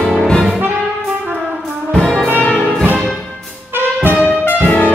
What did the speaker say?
(no speech)